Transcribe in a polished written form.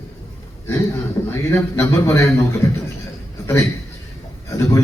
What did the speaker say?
1000 number പറയാൻ നമുക്ക് പറ്റത്തില്ല, അത്രയും. അതുപോലെ.